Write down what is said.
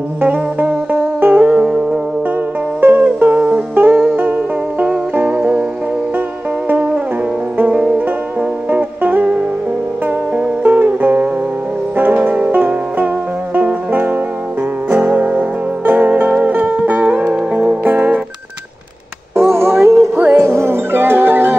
Quên cả.